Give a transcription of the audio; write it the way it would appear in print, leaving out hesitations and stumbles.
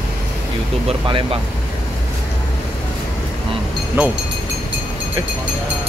YouTuber Palembang. No.